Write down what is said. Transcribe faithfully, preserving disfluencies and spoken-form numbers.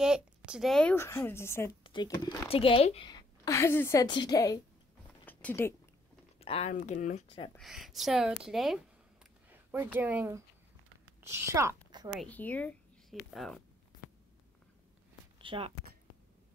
Today, I just said today, today, I just said today, today, I'm getting mixed up. So today, we're doing chalk right here. See, oh, chalk.